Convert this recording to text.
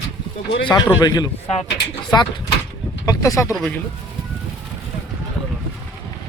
60 रुपये किलो. 7, फक्त 7 रुपये किलो.